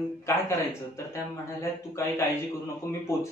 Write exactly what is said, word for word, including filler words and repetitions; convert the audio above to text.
काय करायचं? तर त्या म्हणाल्या, तू काही काळजी करू नको, मी पोच.